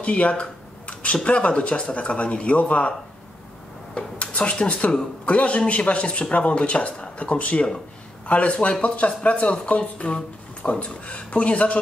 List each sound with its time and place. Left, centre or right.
0.0 s speech: left
3.9 s speech: left